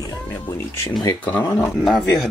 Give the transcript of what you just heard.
Minha bonitinha, não reclama não. Na verdade,